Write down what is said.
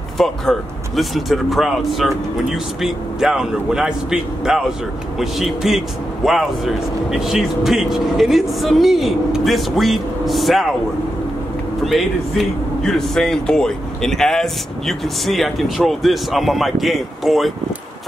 Fuck her. Listen to the crowd, sir. When you speak, Downer. When I speak, Bowser. When she peaks, wowzers. And she's Peach. And it's a me. This weed, sour. From A to Z, you the same boy. And as you can see, I control this. I'm on my game, boy.